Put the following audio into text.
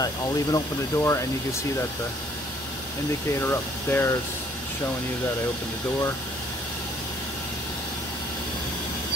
I'll even open the door and you can see that the indicator up there is showing you that I opened the door.